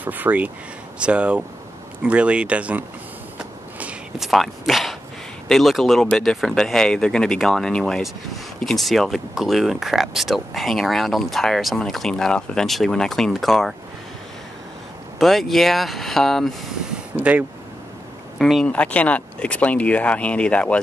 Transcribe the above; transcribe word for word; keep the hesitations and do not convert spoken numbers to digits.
For free. So really doesn't, it's fine. They look a little bit different, but hey, they're gonna be gone anyways. You can see all the glue and crap still hanging around on the tires. I'm gonna clean that off eventually when I clean the car. But yeah, um, they, I mean, I cannot explain to you how handy that was.